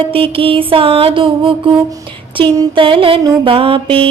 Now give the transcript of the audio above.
సాధువుకు చింతలను బాపే.